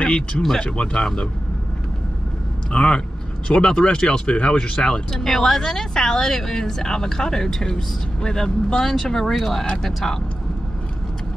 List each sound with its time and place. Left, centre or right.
0.0 s speech: left
2.7 s speech: left
5.1 s speech: centre
8.8 s speech: centre